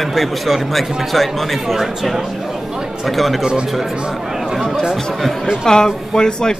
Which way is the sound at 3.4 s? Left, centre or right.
Right.